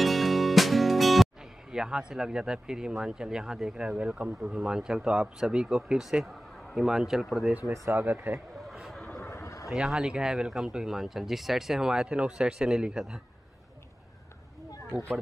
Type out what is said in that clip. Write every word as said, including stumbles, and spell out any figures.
यहाँ से लग जाता है फिर हिमाचल। यहाँ देख रहा है welcome to Himachal. तो आप सभी को फिर से हिमाचल प्रदेश में स्वागत है। यहाँ लिखा है welcome to Himachal. जिस साइड से हम आए थे ना उस साइड से नहीं लिखा था। ऊपर।